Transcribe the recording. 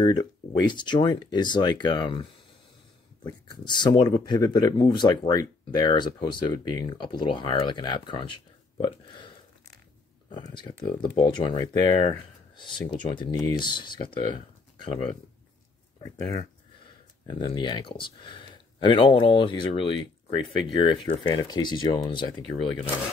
Waist joint is like somewhat of a pivot, but it moves like right there as opposed to it being up a little higher like an ab crunch. But it's got the ball joint right there, single jointed knees. He's got the kind of a right there, and then the ankles. I mean, all in all, he's a really great figure. If you're a fan of Casey Jones, I think you're really going to